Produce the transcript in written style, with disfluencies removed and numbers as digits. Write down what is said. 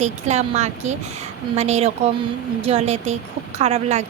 দেখলাম মাকে মানে এরকম জলেতে খুব খারাপ লাগছে।